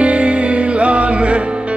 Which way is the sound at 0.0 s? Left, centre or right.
Right.